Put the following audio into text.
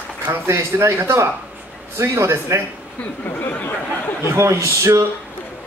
完成してない方は次のですね、日本一周。